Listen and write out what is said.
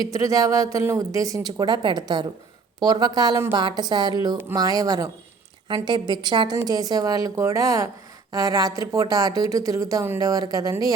పితృదేవతలను ఉద్దేశించి కూడా పెడతారు. పూర్వకాలం బాటసారులు మాయవరం అంటే భిక్షాటన చేసేవాళ్ళు కూడా రాత్రిపూట అటు ఇటు తిరుగుతూ ఉండేవారు కదండి.